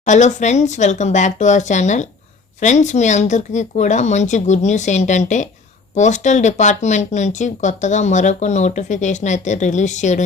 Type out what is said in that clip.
Hello friends, welcome back to our channel. Friends, మీ అందరికీ కూడా మంచి గుడ్ న్యూస్ ఏంటంటే పోస్టల్ డిపార్ట్మెంట్ నుంచి కొత్తగా మరొక నోటిఫికేషన్ అయితే రిలీజ్ చేయడం.